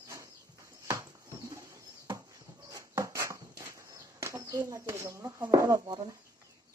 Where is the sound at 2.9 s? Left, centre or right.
Right.